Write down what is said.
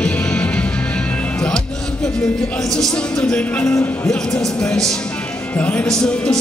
Der eine hat mehr Glück als Verstand und den anderen jagt das Pech. Der eine stirbt durch